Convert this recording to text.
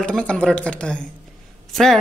में कन्वर्ट करता है। फ्रेंड।